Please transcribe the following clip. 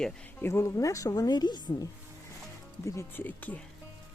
І головне, що вони різні. Дивіться, які.